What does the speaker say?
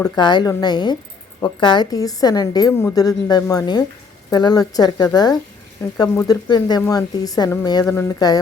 3 కాయలు ఉన్నాయి. ఒక కాయ తీసానండి, ముదిరిందేమో అని. పిల్లలు వచ్చారు కదా, ఇంకా ముదిరిపోయిందేమో అని తీసాను మీద నుండి కాయ.